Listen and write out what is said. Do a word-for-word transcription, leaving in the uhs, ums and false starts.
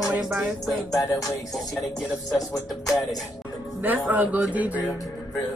By itself. By the waist, she gotta get obsessed with the baddest. That's all Go D J.